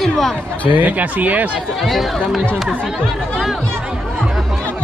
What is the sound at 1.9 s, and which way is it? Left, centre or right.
Speech, centre.